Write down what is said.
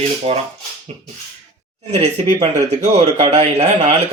வெளியில் போகிறோம். இந்த ரெசிபி பண்ணுறதுக்கு ஒரு கடாயில் 4.